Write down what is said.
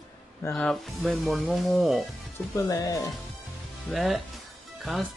นะครับเวทมนต์โง่ๆ super rare และคาส